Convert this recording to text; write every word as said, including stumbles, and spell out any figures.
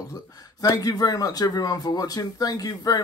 Thank you very much, everyone, for watching. Thank you very